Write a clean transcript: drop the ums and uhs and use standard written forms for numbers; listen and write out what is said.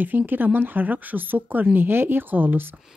شايفين كده ما نحركش السكر نهائي خالص.